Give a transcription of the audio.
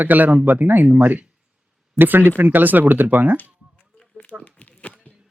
Colour வந்து பார்த்தீங்கன்னா இந்த மாதிரி டிஃப்ரெண்ட் டிஃப்ரெண்ட் கலர்ஸில் கொடுத்துருப்பாங்க.